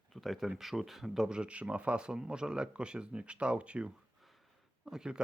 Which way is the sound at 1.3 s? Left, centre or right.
Right.